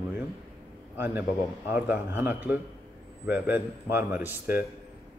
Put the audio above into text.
Anne babam Ardahan Hanaklı ve ben Marmaris'te.